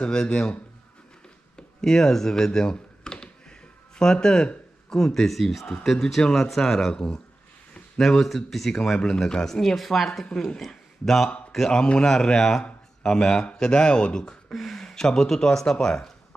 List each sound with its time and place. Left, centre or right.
0.0 s speech: centre
1.8 s a sound: centre
4.8 s speech: centre
8.0 s speech: centre
9.0 s speech: centre
10.2 s a man's voice: centre
14.5 s speech: centre